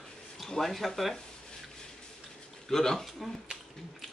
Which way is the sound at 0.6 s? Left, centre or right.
Centre.